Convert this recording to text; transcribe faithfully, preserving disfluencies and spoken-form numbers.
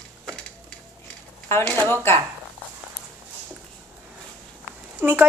Abre la boca. Nicole.